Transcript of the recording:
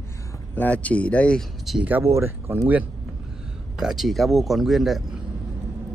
Là chỉ đây, chỉ cabo đây còn nguyên. Cả chỉ cabo còn nguyên đấy.